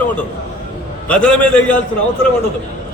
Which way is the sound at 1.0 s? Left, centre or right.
Centre.